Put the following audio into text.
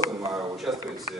Участвовать.